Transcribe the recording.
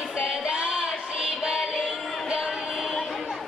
सदा शिवलिङ्गम्।